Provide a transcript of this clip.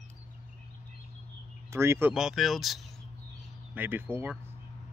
3 football fields, maybe 4.